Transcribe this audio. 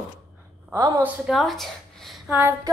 Almost forgot. I've got